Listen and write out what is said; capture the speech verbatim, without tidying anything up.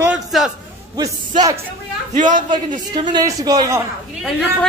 Obsessed with sex. You have fucking discrimination going on, and you're.